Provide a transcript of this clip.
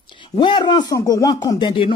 When ransom go wan come, then they know.